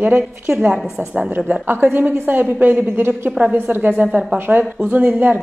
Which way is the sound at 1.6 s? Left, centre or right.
Right.